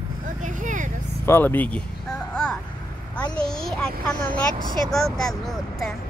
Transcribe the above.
Ô, guerreiros. Fala, Big. Ó, olha aí, a caminhonete chegou da luta.